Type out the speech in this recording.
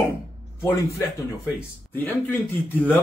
Falling flat on your face. The M20 delivers.